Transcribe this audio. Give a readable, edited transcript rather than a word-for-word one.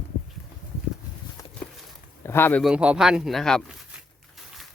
เดี๋ยวพาไปเบิ่งพอพันธุ์นะครับ